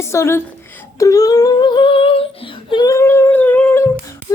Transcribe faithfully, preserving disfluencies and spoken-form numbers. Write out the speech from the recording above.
Sorun.